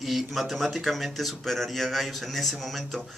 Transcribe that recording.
Y matemáticamente superaría a Gallos en ese momento.